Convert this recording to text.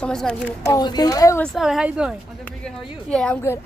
Someone's going to give me. Oh, thank you. Hey, what's up? How you doing? I'm doing pretty good. How are you? Yeah, I'm good.